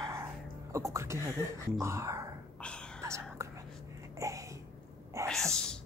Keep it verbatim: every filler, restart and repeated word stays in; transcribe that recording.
아, 꼭 그렇게 해야 돼? R. 다시 한번 그러면 A S.